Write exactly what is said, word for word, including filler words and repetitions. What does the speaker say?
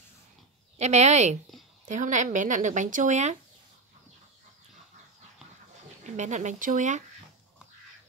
Em bé ơi, thế hôm nay em bé nặn được bánh trôi á? Em bé nặn bánh trôi á?